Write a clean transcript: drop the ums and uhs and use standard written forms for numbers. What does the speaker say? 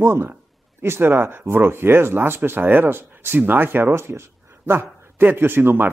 Χειμώνα. Ύστερα βροχές, λάσπες, αέρας, συνάχια, αρρώστιες. Να, τέτοιος είναι ο